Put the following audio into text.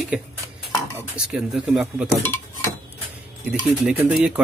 ठीक है, अब इसके अंदर का मैं आपको बता दूं, ये देखिए रिले के अंदर ये।